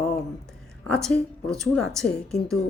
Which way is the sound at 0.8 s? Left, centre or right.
Centre.